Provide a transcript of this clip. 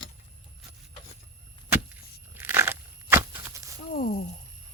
โอ้